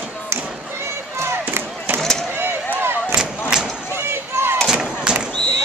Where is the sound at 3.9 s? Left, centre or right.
Right.